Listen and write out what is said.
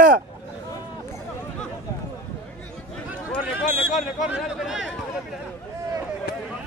Corre, corre, corre, corre, dale, dale.